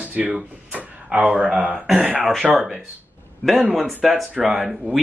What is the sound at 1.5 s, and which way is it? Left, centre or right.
Speech, right.